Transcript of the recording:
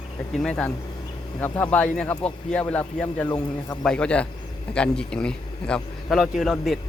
จะกินไม่ทัน นะครับถ้าใบเนี่ยครับพวกเพี้ยเวลาเพี้ยมันจะลงเนี่ยครับใบก็จะอาการหยิกอย่างนี้นะครับถ้าเราเจอเราเด็ด